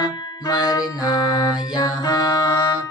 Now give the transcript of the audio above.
मरना यहाँ।